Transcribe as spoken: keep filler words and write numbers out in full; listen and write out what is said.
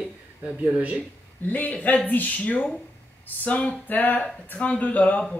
euh, biologique. Les radicchio sont à trente-deux dollars pour